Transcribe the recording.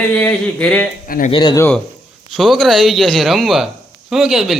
આવી ગયા છીએ ઘરે અને ઘરે જો છોકરા આવી ગયા છે રમવા. શું કે બેન?